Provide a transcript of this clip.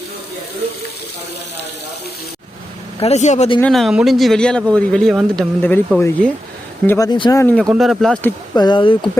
கடைசியாக பார்த்தீங்கன்னா நாங்கள் முடிஞ்சு வெளியால பகுதி வெளியே வந்துட்டோம். இந்த வெளிப்பகுதிக்கு இங்கே பார்த்தீங்கன்னா நீங்கள் கொண்டு வர பிளாஸ்டிக், அதாவது குப்பை.